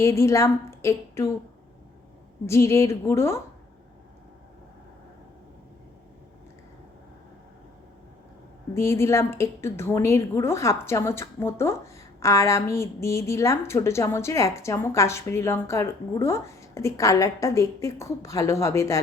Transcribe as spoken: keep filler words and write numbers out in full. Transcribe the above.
দিয়ে দিলাম একটু জিরের গুঁড়ো, দিয়ে দিলাম একটু ধনের গুঁড়ো হাফ চামচ মতো, আর আমি দিয়ে দিলাম ছোটো চামচের এক চামচ কাশ্মীরি লঙ্কার গুঁড়ো, যাতে কালারটা দেখতে খুব ভালো হবে। তাহলে।